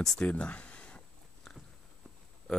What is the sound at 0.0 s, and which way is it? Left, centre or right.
Speech, centre.